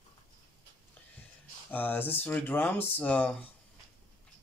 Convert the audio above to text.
These three drums.